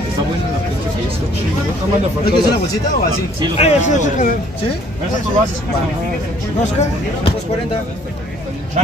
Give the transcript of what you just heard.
Está buena la pinche queso. ¿No quieres una bolsita o así? Sí, ¿Sí? Eso tú lo haces, ¿Dos qué? 2.40.